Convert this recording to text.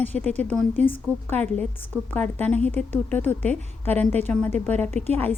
असे त्याचे 2-3 स्कूप काढलेत. स्कूप काढतानाही ते तुटत होते, कारण त्याच्यामध्ये बऱ्यापैकी आईस.